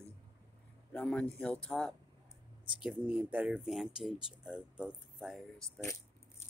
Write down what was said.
But I'm on hilltop. It's giving me a better vantage of both the fires, but.